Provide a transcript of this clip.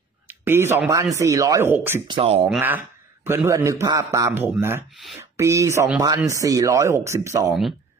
ปี 2462 นะ เพื่อนๆนึกภาพตามผมนะ ปี 2462